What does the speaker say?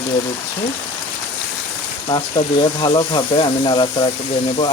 দিয়ে দিচ্ছি। মাছটা দিয়ে ভালোভাবে আমি নাড়াচাড়া দিয়ে নেব।